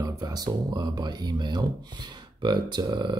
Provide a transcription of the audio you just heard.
Vassall by email, but